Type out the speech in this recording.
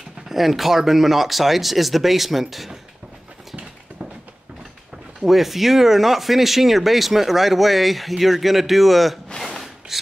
And carbon monoxides is the basement. If you are not finishing your basement right away, you're going to do a